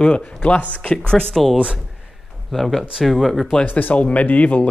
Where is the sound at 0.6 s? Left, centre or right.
Left.